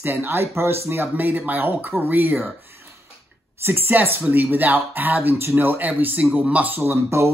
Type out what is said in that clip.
I personally have made it my whole career successfully without having to know every single muscle and bone.